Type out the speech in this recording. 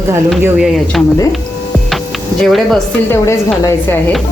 घालून घेऊया याच्यामध्ये. जेवढे बसतील तेवढेच घालायचे आहेत.